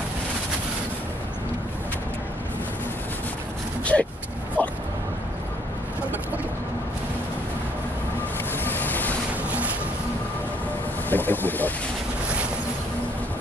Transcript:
Shit. Fuck.